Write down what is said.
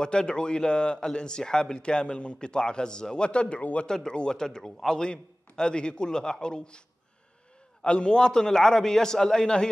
وتدعو إلى الانسحاب الكامل من قطاع غزة، وتدعو وتدعو وتدعو. عظيم، هذه كلها حروف. المواطن العربي يسأل أين هي